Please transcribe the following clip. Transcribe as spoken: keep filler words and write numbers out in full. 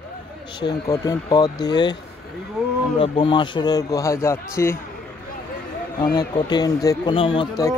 সেই কঠিন পথ দিয়ে আমরা বোমাসুরের গুহায় যাচ্ছি। অনেক কঠিন, যে কোনো মতে।